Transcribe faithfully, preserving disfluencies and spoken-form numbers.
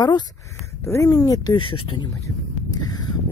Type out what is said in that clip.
Мороз, то времени нет, то еще что-нибудь.